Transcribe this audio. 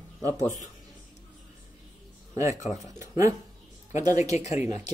A posto. Eccola fatto, eh? Guardate che carina, che